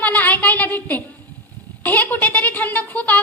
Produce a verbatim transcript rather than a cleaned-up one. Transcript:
मला ऐकायला भेटते. हे कुठेतरी थांबणं खूप.